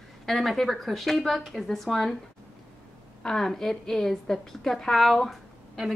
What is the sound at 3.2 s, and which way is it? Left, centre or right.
A woman's voice, centre.